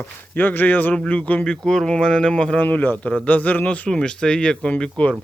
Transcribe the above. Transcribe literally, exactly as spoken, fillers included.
Як же я зроблю комбікорм, у мене нема гранулятора. Да зерносуміш — це і є комбікорм.